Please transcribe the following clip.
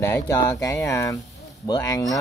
Để cho cái bữa ăn nó.